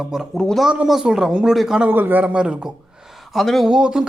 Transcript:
போகிறேன். ஒரு உதாரணமாக சொல்கிறேன், உங்களுடைய கனவுகள் வேறு மாதிரி இருக்கும். அந்தமாதிரி ஒவ்வொருத்தரும்.